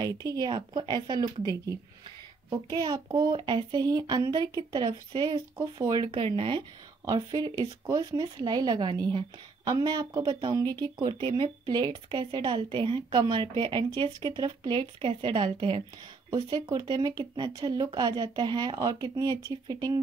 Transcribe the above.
आई थी, ये आपको ऐसा लुक देगी। ओके, आपको ऐसे ही अंदर की तरफ से इसको फोल्ड करना है और फिर इसको इसमें सिलाई लगानी है। अब मैं आपको बताऊंगी कि कुर्ते में प्लेट्स कैसे डालते हैं, कमर पे एंड चेस्ट की तरफ प्लेट्स कैसे डालते हैं, उससे कुर्ते में कितना अच्छा लुक आ जाता है और कितनी अच्छी फिटिंग।